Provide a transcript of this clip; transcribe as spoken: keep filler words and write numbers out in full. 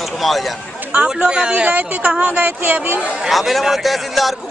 घुमाओ जाए। आप लोग अभी गए थे, कहाँ गए थे अभी? अभी हम तहसीलदार को।